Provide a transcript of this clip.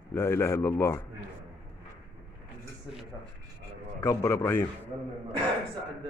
لا اله الا الله. كبر يا إبراهيم.